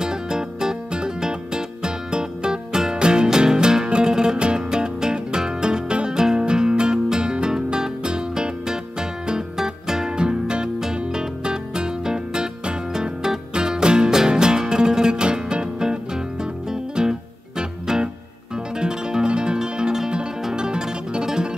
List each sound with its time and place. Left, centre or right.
0.0 s music: centre